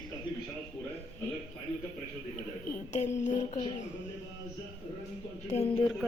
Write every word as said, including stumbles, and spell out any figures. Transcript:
काफी विशाल स्कोर है अगर फाइनल का प्रेशर देखा जाए तो। Tendulkar Tendulkar.